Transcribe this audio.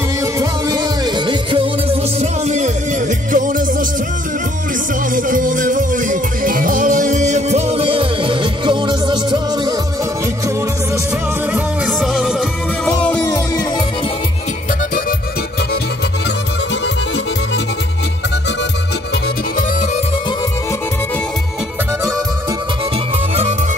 Pa mi je, niko ne zna šta mi je, niko ne zna šta me boli, samo ko me voli. Alaj mi je, pa mi je, niko ne zna šta mi je, niko ne zna šta me boli, samo ko me voli.